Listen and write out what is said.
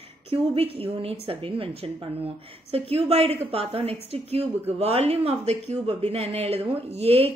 Cubic units அப்படின்னு mention பண்ணுவோம். So கியூபாய்டுக்கு பார்த்தோம். Next கியூபுக்கு volume of the cube அப்படின்னா என்ன எழுதுவோம்? ஏ.